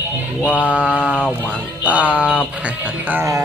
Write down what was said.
Wow, mantap. Hehehe.